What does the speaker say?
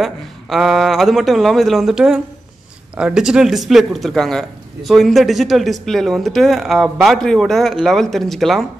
அது மட்டும் இல்லாமல் இதில் வந்துட்டு டிஜிட்டல் டிஸ்பிளே கொடுத்துருக்காங்க. ஸோ இந்த டிஜிட்டல் டிஸ்பிளேல வந்துட்டு பேட்டரியோட லெவல் தெரிஞ்சுக்கலாம்.